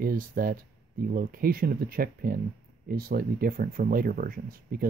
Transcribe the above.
is that the location of the check pin is slightly different from later versions, because